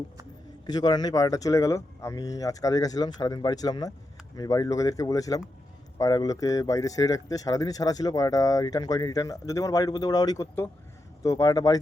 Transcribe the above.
কিছু করার নেই, পায়রাটা চলে গেল। আমি আজ কাজে গেছিলাম, সারাদিন বাড়ি ছিলাম না। আমি বাড়ির লোকেদেরকে বলেছিলাম পায়রাগুলোকে বাইরে ছেড়ে রাখতে, সারাদিনই ছাড়া ছিল, পায়রাটা রিটার্ন করেনি। রিটার্ন যদি আমার বাড়ির উপরে ওড়াউড়ি করতো তো পায়রাটা বাড়ি।